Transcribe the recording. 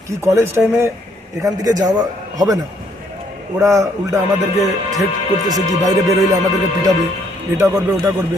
কি কলেজ টাইমে এখান থেকে যাওয়া হবে না, ওরা উল্টা আমাদেরকে থ্রেট করতেছে কি বাইরে বেরোইলে আমাদেরকে পিটাবে, এটা করবে ওটা করবে।